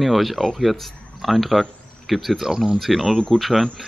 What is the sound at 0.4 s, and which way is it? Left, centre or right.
Speech, centre.